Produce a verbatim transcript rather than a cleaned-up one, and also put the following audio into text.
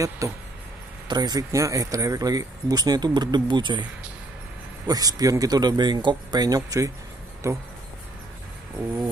Lihat tuh trafficnya, eh traffic lagi, busnya itu berdebu coy. Wah, spion kita udah bengkok, penyok cuy. Tuh. Uh.